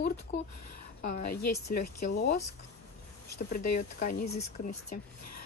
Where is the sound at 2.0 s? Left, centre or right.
Left.